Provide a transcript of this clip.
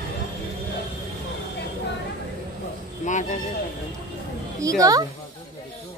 মাছ আছে। কি গো?